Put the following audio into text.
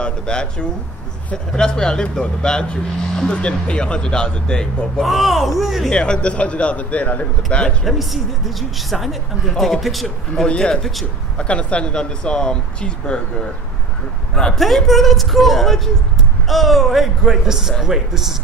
The bathroom. But that's where I live though, the bathroom. I'm just getting paid $100 a day. But Oh, really? Yeah, just $100 a day, and I live in the bathroom. Let me see. Did you sign it? I'm gonna take a picture. I'm gonna take a picture. I kind of signed it on this cheeseburger. Oh, paper? That's cool. Yeah. Oh, hey, great. This is great. This is